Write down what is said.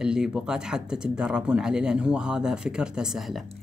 اللي بقات حتى تتدربون عليه، لأن هو هذا فكرته سهلة.